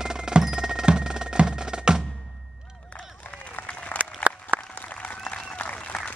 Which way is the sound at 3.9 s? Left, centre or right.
Left.